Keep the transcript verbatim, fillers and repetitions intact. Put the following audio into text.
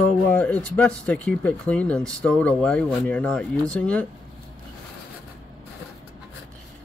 So uh, it's best to keep it clean and stowed away when you're not using it.